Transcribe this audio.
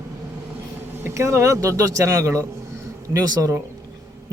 ಯಾಕೆಂದರೆ ಅವೆಲ್ಲ ದೊಡ್ಡ ದೊಡ್ಡ ಚಾನಲ್ಗಳು, ನ್ಯೂಸ್ ಅವರು.